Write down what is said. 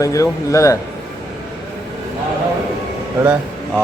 എങ്കിലും ഇല്ലല്ലേ? എവിടെ?